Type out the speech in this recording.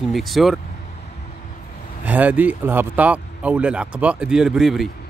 الميكسور. هذه الهبطه أو العقبة ديال بريبري.